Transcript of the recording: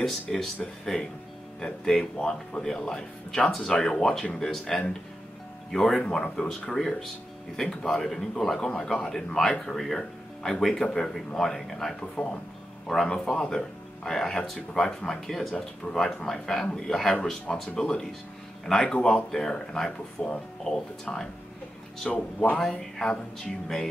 This is the thing that they want for their life. Chances are you're watching this and you're in one of those careers. You think about it and you go like, oh my God, in my career, I wake up every morning and I perform. Or I'm a father. I have to provide for my kids. I have to provide for my family. I have responsibilities. And I go out there and I perform all the time. So why haven't you made